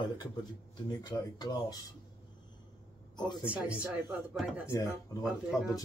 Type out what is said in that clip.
That could be the nucleated glass. I would say so, by the way, that's yeah, by the way the bubbles.